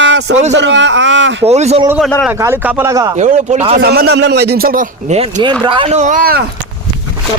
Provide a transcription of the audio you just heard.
Police వాళ్ళు కూడా ఉన్నారు ఖాళీ కాపలాగా. ఎవడు పోలీసు? సంబంధం లేదు, నువ్వు 5 నిమిషాలు రా. నేను రాను.